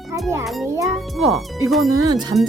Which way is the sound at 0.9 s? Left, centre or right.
Centre.